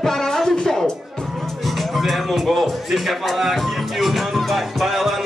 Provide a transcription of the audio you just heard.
Para lá no sol. Você é mongol, você quer falar aqui que o mano vai para lá no